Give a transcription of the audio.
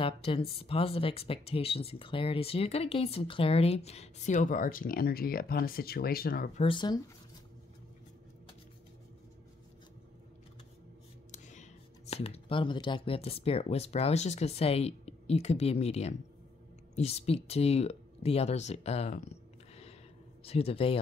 Acceptance, positive expectations, and clarity. So you're going to gain some clarity, see overarching energy upon a situation or a person. Let's see, bottom of the deck, we have the Spirit Whisperer. I was just going to say you could be a medium. You speak to the others through the veil.